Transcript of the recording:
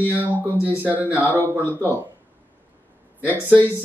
నియామకం చేశారనే ఆరోపణలతో ఎక్సైజ్